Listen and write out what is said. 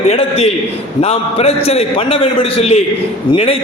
இடத்தில் நாம் பிரச்சனை பண்ண வேண்டும் என்று சொல்லி நினை.